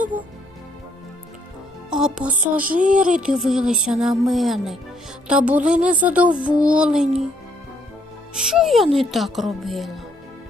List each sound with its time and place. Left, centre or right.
1.9 s speech: centre
2.6 s speech: right
3.0 s speech: centre
8.4 s speech: centre